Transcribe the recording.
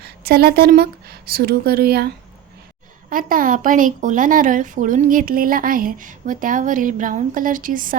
चला तर मग सुरू करूया. आता आपण एक ओला नारळ फोडून घेतलेला आहे व त्यावरील ब्राऊन कलरची.